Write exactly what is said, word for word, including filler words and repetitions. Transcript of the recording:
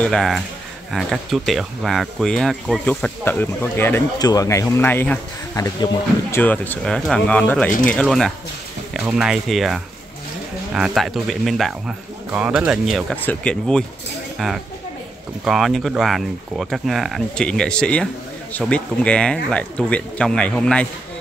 Là à, các chú tiểu và quý cô chú Phật tử mà có ghé đến chùa ngày hôm nay ha, à, được dùng một bữa trưa thực sự rất là ngon, rất là ý nghĩa luôn à. Hôm nay thì à, à, tại tu viện Minh Đạo ha, có rất là nhiều các sự kiện vui, à, cũng có những cái đoàn của các anh chị nghệ sĩ showbiz cũng ghé lại tu viện trong ngày hôm nay.